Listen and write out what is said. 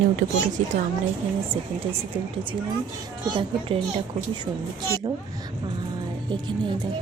উঠে পড়েছি। তো আমরা এখানে সেকেন্ড এসিতে উঠেছিলাম। তো দেখো ট্রেনটা খুবই সুন্দর ছিল। আর এখানে দেখো।